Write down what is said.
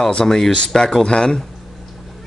I'm going to use speckled hen.